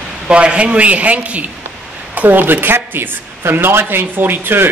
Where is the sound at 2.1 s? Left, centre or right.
Right.